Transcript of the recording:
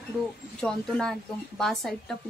পুরো যন্ত্রণা, একদম বা সাইডটা।